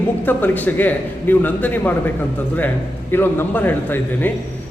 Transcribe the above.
ಮುಕ್ತ ಪರೀಕ್ಷೆಗೆ ನೀವು ನೋಂದಣಿ ಮಾಡಬೇಕಂತಂದರೆ ಇಲ್ಲೊಂದು ನಂಬರ್ ಹೇಳ್ತಾ ಇದ್ದೇನೆ.